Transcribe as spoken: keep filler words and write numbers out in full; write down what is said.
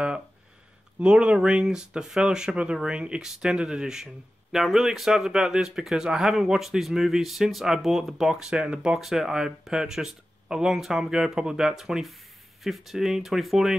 Uh, Lord of the Rings, The Fellowship of the Ring Extended Edition. Now I'm really excited about this because I haven't watched these movies since I bought the box set, and the box set I purchased a long time ago, probably about twenty fifteen, twenty fourteen.